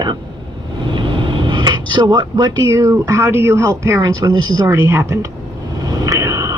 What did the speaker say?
So how do you help parents when this has already happened?